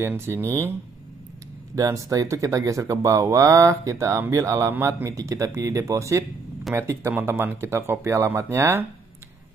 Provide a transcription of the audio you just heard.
Sini. Dan setelah itu kita geser ke bawah, kita ambil alamat Matic, kita pilih deposit Matic teman-teman. Kita copy alamatnya.